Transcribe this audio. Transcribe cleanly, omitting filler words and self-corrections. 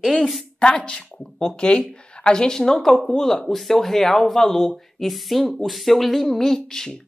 Estático, ok? A gente não calcula o seu real valor, e sim o seu limite.